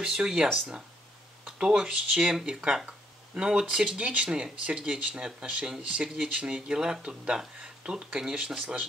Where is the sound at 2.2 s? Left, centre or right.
Centre.